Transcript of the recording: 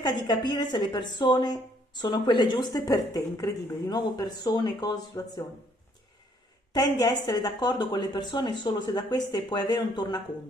Di capire se le persone sono quelle giuste per te. Incredibile, di nuovo persone, cose, situazioni. Tendi a essere d'accordo con le persone solo se da queste puoi avere un tornaconto.